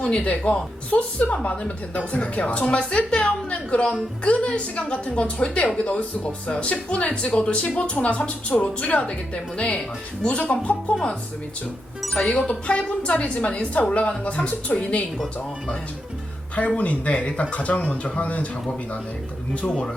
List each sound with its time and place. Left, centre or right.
0.0 s a woman's voice: left
12.0 s speech: centre
12.5 s a woman's voice: left
16.6 s a woman's voice: left